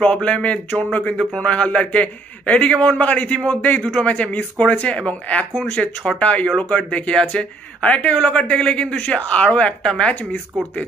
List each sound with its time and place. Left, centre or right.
0.0 s speech: centre